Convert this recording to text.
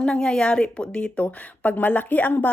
Nangyayari po dito, pag malaki ang